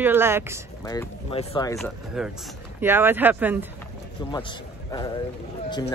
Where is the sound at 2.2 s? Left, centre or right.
Centre.